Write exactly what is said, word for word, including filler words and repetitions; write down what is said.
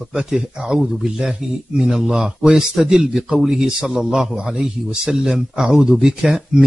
خطبته أعوذ بالله من الله، ويستدل بقوله صلى الله عليه وسلم أعوذ بك من.